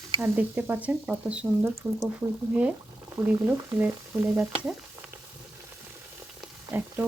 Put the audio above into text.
আর দেখতে পাচ্ছেন কত সুন্দর ফুলকো ফুলকো হয়ে পুরিগুলো ফুলে ফুলে যাচ্ছে। একটা।